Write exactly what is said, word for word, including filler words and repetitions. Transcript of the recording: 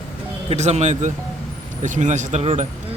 കിട്ടിയ സമയത്ത് ലക്ഷ്മി നക്ഷത്രയുടെ കൂടെ.